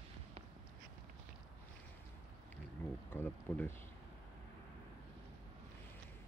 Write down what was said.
もう空っぽです。